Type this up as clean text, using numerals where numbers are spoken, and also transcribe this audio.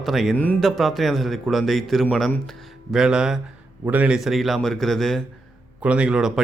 எந்த பிரார்த்தனையாக இருந்தாலும் சரி, குழந்தை, திருமணம், வேலை, உடல்நிலை சரியில்லாமல் இருக்கிறது, குழந்தைகளோட.